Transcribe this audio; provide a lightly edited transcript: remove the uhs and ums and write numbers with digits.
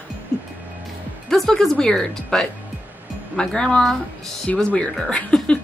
This book is weird, but my grandma, she was weirder.